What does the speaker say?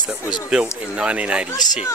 That was built in 1986.